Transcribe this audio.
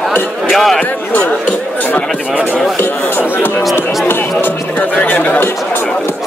Ya.